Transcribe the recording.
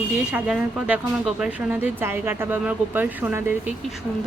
দিয়ে সাজানোর পর দেখো আমার গোপাল সোনাদের জায়গাটা বা আমার গোপাল সোনাদেরকে কি সুন্দর।